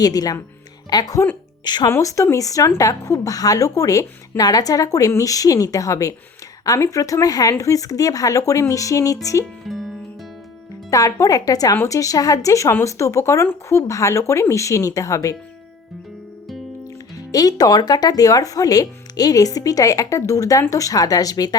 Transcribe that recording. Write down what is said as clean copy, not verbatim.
দিয়ে দিলাম। এখন সমস্ত মিশ্রণটা খুব ভালো করে নাড়াচাড়া করে মিশিয়ে নিতে হবে। আমি প্রথমে হ্যান্ড হুইস্ক দিয়ে ভালো করে মিশিয়ে নিচ্ছি। তারপর একটা চামচের সাহায্যে সমস্ত উপকরণ খুব ভালো করে মিশিয়ে নিতে হবে। এই তড়কাটা দেওয়ার ফলে এই রেসিপিটায় একটা দুর্দান্ত স্বাদ আসবে।